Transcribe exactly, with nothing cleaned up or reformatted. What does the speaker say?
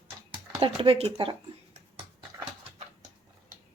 ತಟ್ಟಬೇಕು ಈ ಥರ.